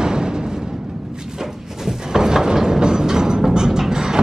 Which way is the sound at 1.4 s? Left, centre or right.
Centre.